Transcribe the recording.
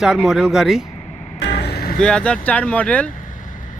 4 model গাড়ি, 2004 model.